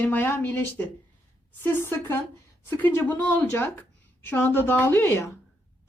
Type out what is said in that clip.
Benim ayağım iyileşti. Siz sıkın. Sıkınca bu ne olacak? Şu anda dağılıyor ya.